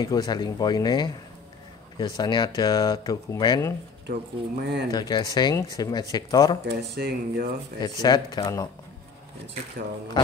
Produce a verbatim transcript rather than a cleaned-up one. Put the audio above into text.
Iku selling point. Biasanya ada dokumen, Dokumen, ada casing, SIM ejector, casing yo, headset gak ono. Headset gak ono.